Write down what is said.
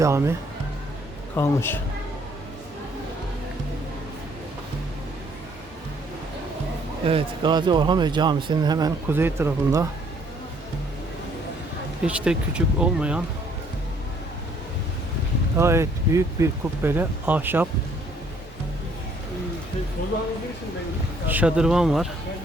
Cami kalmış. Evet, Gazi Orhan Bey Camisi'nin hemen kuzey tarafında hiç de küçük olmayan gayet büyük bir kubbeli ahşap şadırvan var.